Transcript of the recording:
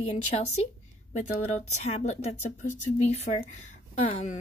And Chelsea with a little tablet that's supposed to be for